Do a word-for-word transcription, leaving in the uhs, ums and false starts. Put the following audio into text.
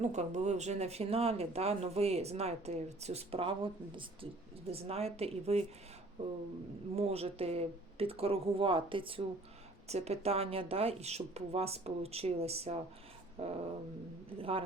Ну, как бы ви вже на фіналі, да, но ви знаєте цю справу, ви знаєте, і ви е, можете підкоригувати цю, це питання, да, і щоб у вас вийшло гарне.